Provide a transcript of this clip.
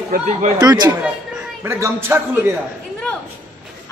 प्रतीक भाई, मेरा गमछा खुल गया। इंद्रो।